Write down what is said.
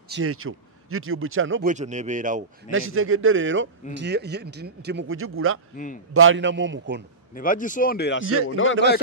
Kyekyo YouTube channel bwetyo nebeerawo. Nakitegedde leero nti mu kugigula baalinamu omukono. Ne bagisondera.